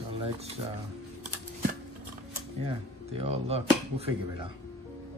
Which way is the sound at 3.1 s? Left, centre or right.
Centre.